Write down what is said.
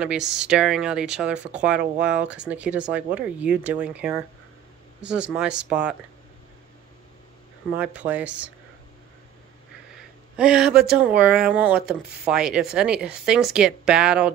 To be staring at each other for quite a while because Nakeeta's like, what are you doing here? This is my spot. My place. Yeah, but don't worry, I won't let them fight. If things get bad, I'll